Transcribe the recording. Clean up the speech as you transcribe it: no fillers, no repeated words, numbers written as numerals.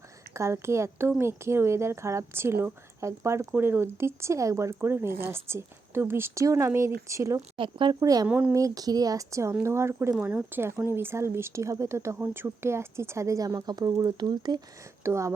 কালকে এত মেঘের ওয়েদার খারাপ ছিল, একবার করে রোদ দিচ্ছে, একবার করে মেঘ আসছে, তো বৃষ্টিও নামিয়ে দিচ্ছিল। একবার করে এমন মেঘ ঘিরে আসছে অন্ধকার করে, মনে হচ্ছে এখনই বিশাল বৃষ্টি হবে। তো তখন ছুটে আসছি ছাদে জামা কাপড়গুলো তুলতে, তো আবার।